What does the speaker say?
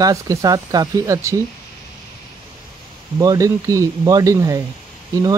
के साथ काफ़ी अच्छी बॉर्डिंग है। इन्होंने।